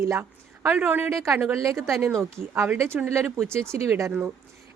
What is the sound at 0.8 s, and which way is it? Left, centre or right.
Speech, right.